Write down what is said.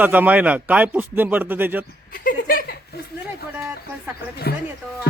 महिना काय पुसणे पडतं त्याच्यात? उसनं नाही पडत, पण सक्राती सण येतो.